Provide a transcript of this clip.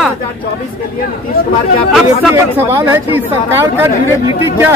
2024 के लिए नीतीश कुमार क्या एक सवाल है कि सरकार का ड्यूरेबिलिटी क्या?